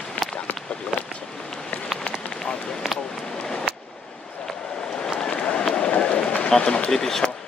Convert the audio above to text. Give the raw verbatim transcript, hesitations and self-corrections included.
ចាំទឹកវាអត់ទៅមកคลิปឈោ។